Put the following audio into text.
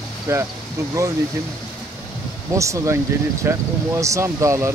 Ve Dubrovnik'in Bosna'dan gelirken o muazzam dağları.